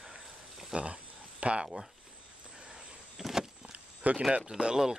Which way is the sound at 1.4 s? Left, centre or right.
Right.